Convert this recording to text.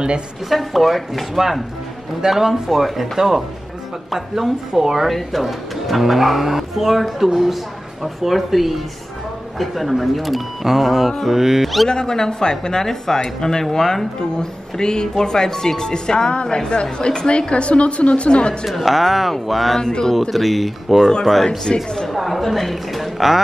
Less. Isang 4, this one. Yung dalawang 4, ito. Tapos pag tatlong 4, ito. 4 twos or 4 threes, ito naman yun. Oh, okay. Kulang ako ng 5. Kunwari 5. Ano, 1, 2, 3, 4, 5, 6 is second price. Ah, like that. So it's like sunod, sunod, sunod. Ah, 1, 2, 3, 4, 5, 6. So, ito na yung second. Ah.